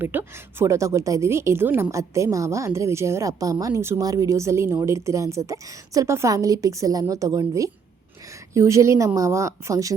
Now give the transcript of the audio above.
ಬಿಟ್ಟು ಫೋಟೋ ತಗೊಳ್ತಾ ಇದ್ದೀವಿ. ಇದು ನಮ್ಮ ಅತ್ತೆ ಮಾವ, ಅಂದರೆ ವಿಜಯ್ ಅವರ ಅಪ್ಪ ಅಮ್ಮ. ನೀವು ಸುಮಾರು ವೀಡಿಯೋಸಲ್ಲಿ ನೋಡಿರ್ತೀರ ಅನ್ಸುತ್ತೆ. ಸ್ವಲ್ಪ ಫ್ಯಾಮಿಲಿ ಪಿಕ್ಸ್ ಎಲ್ಲನೂ ತೊಗೊಂಡ್ವಿ. ಯೂಶಲಿ ನಮ್ಮ ಮಾವ ಫಂಕ್ಷನ್.